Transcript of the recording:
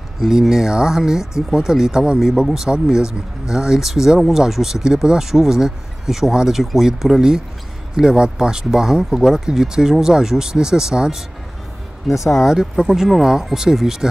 linear, né? Enquanto ali estava meio bagunçado mesmo, né? Aí eles fizeram alguns ajustes aqui depois das chuvas, né? A enxurrada tinha corrido por ali e levado parte do barranco. Agora acredito que sejam os ajustes necessários nessa área para continuar o serviço de